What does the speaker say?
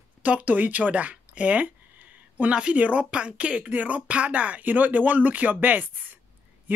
Talk to each other. Eh? Una fit dey rub pancake, dey rub powder, you know, they won't look your best.